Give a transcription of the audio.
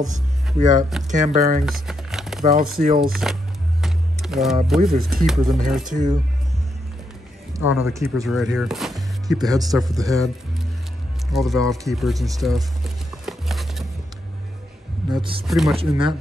We got cam bearings, valve seals. I believe there's keepers in here too. Oh no, the keepers are right here. Keep the head stuff with the head. All the valve keepers and stuff. That's pretty much in that.